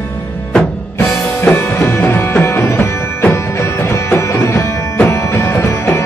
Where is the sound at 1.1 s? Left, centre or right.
Left.